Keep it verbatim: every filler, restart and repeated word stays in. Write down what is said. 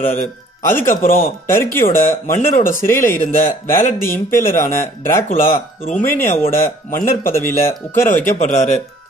அதுக்கப்புறம் டர்க்கியோட மன்னரோட சிறையில இருந்த வேலட் தி இம்பேலரான டிராகுலா ருமேனியாவோட மன்னர் பதவியில உட்கார வைக்கப்படுறாரு.